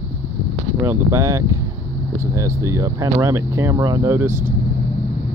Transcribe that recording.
Around the back, of course, it has the panoramic camera, I noticed.